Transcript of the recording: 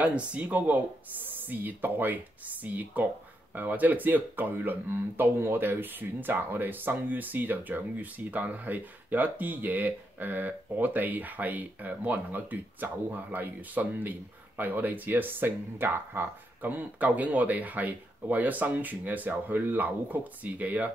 有陣時嗰個時代時局或者歷史嘅巨輪唔到我哋去選擇，我哋生於斯就長於斯。但係有一啲嘢我哋係冇人能夠奪走嚇，例如信念，例如我哋自己嘅性格嚇。咁究竟我哋係為咗生存嘅時候去扭曲自己啊？